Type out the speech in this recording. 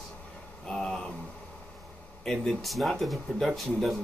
And it's not that the production doesn't